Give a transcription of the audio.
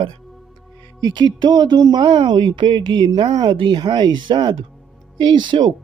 E que todo o mal impregnado, enraizado em seu